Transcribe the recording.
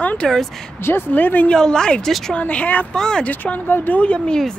Just living your life, just trying to have fun, just trying to go do your music.